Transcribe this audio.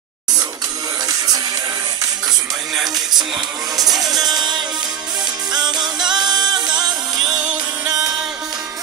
So good tonight, 'cause we might not get tomorrow. Tonight, I want all of you tonight.